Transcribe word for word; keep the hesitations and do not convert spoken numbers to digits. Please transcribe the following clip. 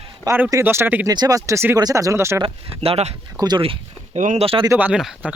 পাহাড়ে উঠতে গিয়ে দশ টাকা টিকিট নিচ্ছে বা সিঁড়ি করেছে, তার জন্য দশ টাকাটা দেওয়াটা খুব জরুরি এবং দশ টাকা দিতেও বাঁধবে না তার।